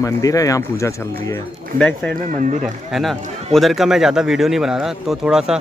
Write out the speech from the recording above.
मंदिर है, यहाँ पूजा चल रही है। बैक साइड में मंदिर है, है ना। उधर का मैं ज़्यादा वीडियो नहीं बना रहा, तो थोड़ा सा।